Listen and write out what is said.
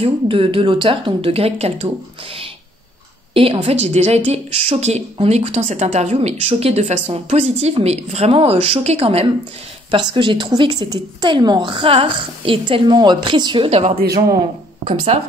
De l'auteur, donc de Greg Calto. Et en fait, j'ai déjà été choquée en écoutant cette interview, mais choquée de façon positive, mais vraiment choquée quand même, parce que j'ai trouvé que c'était tellement rare et tellement précieux d'avoir des gens comme ça.